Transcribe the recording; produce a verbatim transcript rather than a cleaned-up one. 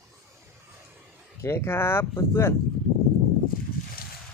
โอเคครับเพื่อนๆ